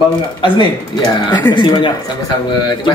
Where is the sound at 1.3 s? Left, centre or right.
Centre.